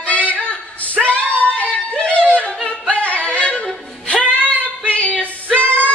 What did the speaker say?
Say goodbye. Happy.